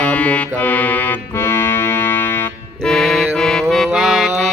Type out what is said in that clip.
కల్గు. యెహోవా.